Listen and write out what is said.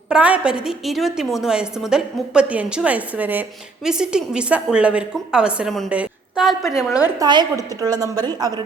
പ്രായപരിധി 23 വയസ്സ് മുതൽ 35 വയസ്സ് വരെ. വിസിറ്റിംഗ് വിസ ഉള്ളവർക്കും അവസരമുണ്ട്. താല്പര്യമുള്ളവർ താഴെ കൊടുത്തിട്ടുള്ള നമ്പറിൽ അവരുടെ